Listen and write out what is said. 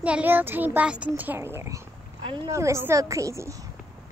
That little tiny Boston Terrier. I don't know. He was so crazy.